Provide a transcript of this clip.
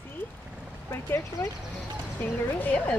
See? Right there, Troy? Kangaroo and